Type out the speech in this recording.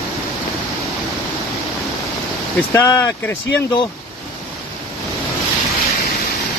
Está creciendo.